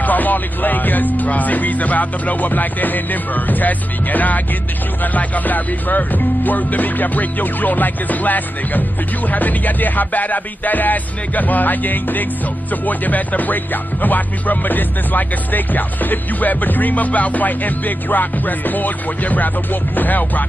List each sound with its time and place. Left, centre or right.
0.0 s music: left